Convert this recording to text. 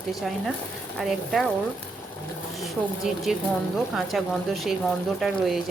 চায় না, আর একটা ওর সবজির যে গন্ধ, কাঁচা গন্ধ, সেই গন্ধটা রয়ে যায়।